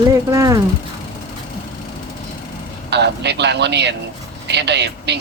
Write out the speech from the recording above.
เลขล่าง เลขล่างวันนี้เฮ็ดได้วิ่ง